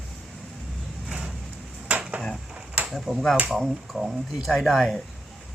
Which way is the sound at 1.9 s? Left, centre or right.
Right.